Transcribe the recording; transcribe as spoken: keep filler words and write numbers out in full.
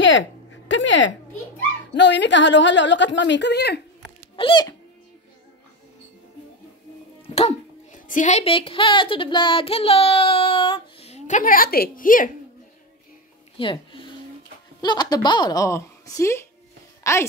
Here. Come here. No, we make a hello, hello. Look at mommy. Come here. Ali. Come. Say hi, Big. Hi to the vlog. Hello. Come here, Ate. Here. Here. Look at the bowl. Oh, see? Ice.